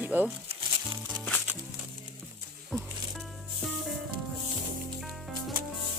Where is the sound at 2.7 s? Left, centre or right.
Centre.